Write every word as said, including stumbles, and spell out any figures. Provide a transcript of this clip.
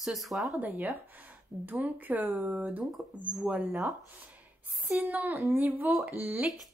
Ce soir d'ailleurs. Donc, euh, donc voilà. Sinon, niveau lecture,